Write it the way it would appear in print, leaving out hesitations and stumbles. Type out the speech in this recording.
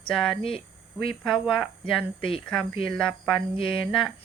Saccāni vibhāvayanti gambhīrapaññena